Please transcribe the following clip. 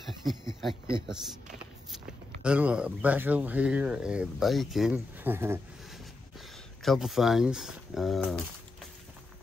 I guess. So, back over here at bacon, couple things.